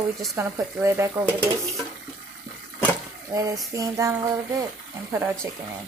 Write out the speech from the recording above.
We're just going to put the lid back over this. Let it steam down a little bit and put our chicken in.